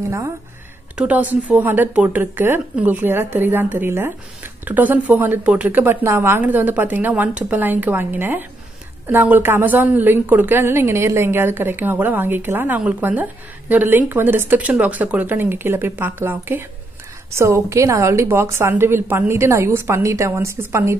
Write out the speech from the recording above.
2400 போட்டிருக்கு. உங்களுக்கு கிளியராக தெரியுதான்னு தெரியல. 2400 போட்டிருக்கு. பட் நான் வாங்கினது வந்து பார்த்தீங்கன்னா 1999க்கு வாங்கினேன். நான் உங்களுக்கு அமேசான் லிங்க் கொடுக்குறேன். இல்லை நீங்கள் நேரில் எங்கேயாவது கிடைக்கும்னா கூட வாங்கிக்கலாம். நான் உங்களுக்கு வந்து இதோட லிங்க் வந்து டிஸ்கிரிப்ஷன் பாக்ஸில் கொடுக்குறேன், நீங்கள் கீழே போய் பார்க்கலாம். Okay, so okay, நான் ஆல்ரெடி பாக்ஸ் அன்ரிவீல் பண்ணிவிட்டு நான் யூஸ் பண்ணிட்டேன். ஒன்ஸ் யூஸ் பண்ணிட்டேன்.